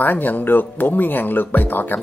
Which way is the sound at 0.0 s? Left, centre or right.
Left.